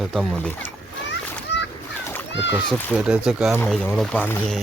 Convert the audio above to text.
शेतामध्ये. तर कसं पेरायचं काय माहिती, एवढं पाणी आहे.